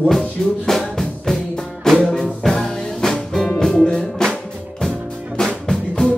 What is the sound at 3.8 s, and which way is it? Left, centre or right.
Music, left.